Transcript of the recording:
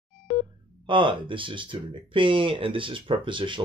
Hi, this is Tutor Nick P, and this is Prepositional.